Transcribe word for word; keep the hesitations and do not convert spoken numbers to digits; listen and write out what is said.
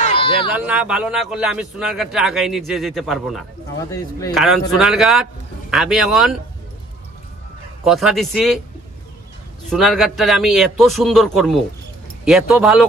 Result না ভালো না করলে আমি চুনারুঘাটে আগাই নিয়ে যেতে পারবো না, কারণ চুনারুঘাট আমি এখন কথা দিছি, চুনারুঘাটটারে আমি এত সুন্দর করবো, এত ভালো।